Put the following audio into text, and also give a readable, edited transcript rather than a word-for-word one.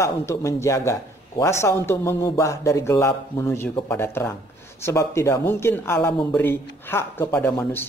Untuk menjaga, kuasa untuk mengubah dari gelap menuju kepada terang. Sebab tidak mungkin Allah memberi hak kepada manusia.